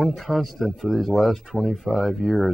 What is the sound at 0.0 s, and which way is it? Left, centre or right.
Speech, centre.